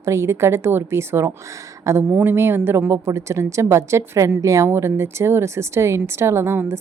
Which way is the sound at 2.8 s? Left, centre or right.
Right.